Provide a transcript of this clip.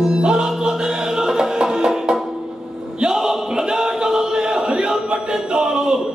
ಸರಸ್ವತಿ ನದಿ ಯಾವ ಪ್ರದೇಶದಲ್ಲಿ ಹರಿಯಲ್ಪಟ್ಟಿದ್ದಾಳೋ.